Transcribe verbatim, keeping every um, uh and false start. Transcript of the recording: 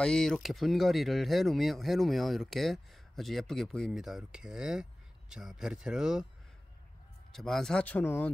이렇게 분갈이를 해놓으면, 해놓으면 이렇게 아주 예쁘게 보입니다. 이렇게. 자, 베르테르. 자, 만 사천 원.